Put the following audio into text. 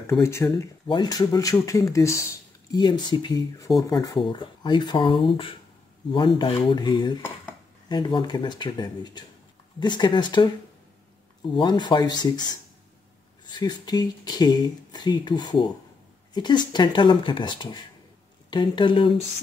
To my channel. While troubleshooting this EMCP 4.4, I found one diode here and one capacitor damaged. This capacitor 156 50K324. It is tantalum capacitor. Tantalums